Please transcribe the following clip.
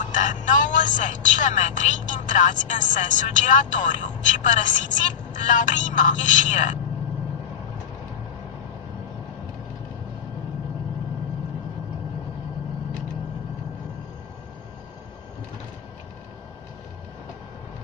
90 de metri, intrați în sensul giratoriu și părăsiți-l la prima ieșire.